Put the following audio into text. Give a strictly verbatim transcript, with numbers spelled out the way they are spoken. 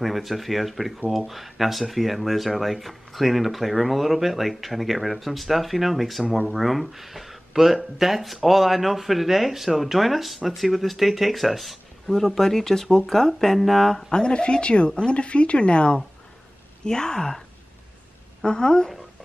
Clean with Sophia is pretty cool. Now Sophia and Liz are like cleaning the playroom a little bit, like trying to get rid of some stuff, you know, make some more room. But that's all I know for today, so join us. Let's see what this day takes us. Little buddy just woke up and uh, I'm gonna feed you. I'm gonna feed you now. Yeah. Uh-huh.